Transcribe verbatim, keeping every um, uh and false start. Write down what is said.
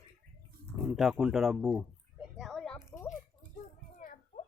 কোনটা কোনটার আব্বু? এটা ওর আব্বু, আব্বু।